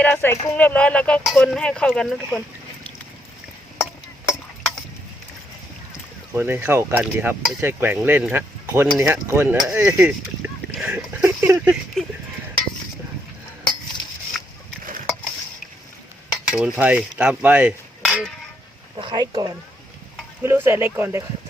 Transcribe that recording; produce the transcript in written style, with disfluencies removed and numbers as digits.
เราใส่กุ้งเรียบร้อยแล้วก็คนให้เข้ากันนะทุกคน คนให้เข้ากันดีครับ ไม่ใช่แกว่งเล่นฮะ คนนี่ฮะ คนเอ้ย สมุนไพรตามไป ตะไคร้ก่อน ไม่รู้ใส่อะไรก่อนแต่